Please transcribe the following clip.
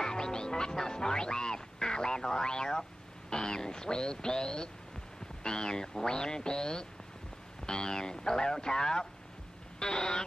That's no story. Less olive oil and sweet pea and Wimpy and Bluto. And